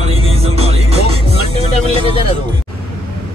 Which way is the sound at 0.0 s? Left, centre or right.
Centre.